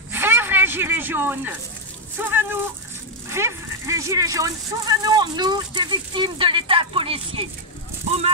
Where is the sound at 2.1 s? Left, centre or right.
Centre.